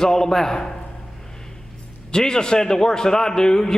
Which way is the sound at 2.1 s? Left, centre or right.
Centre.